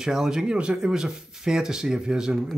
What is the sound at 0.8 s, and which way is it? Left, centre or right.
Speech, centre.